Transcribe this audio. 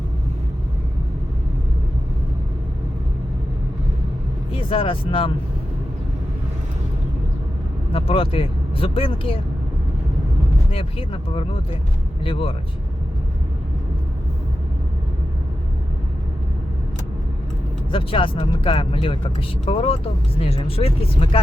І зараз нам напроти зупинки необхідно повернути ліворуч. Завчасно вмикаємо лівий показчик повороту, знижуємо швидкість, вмикаємо.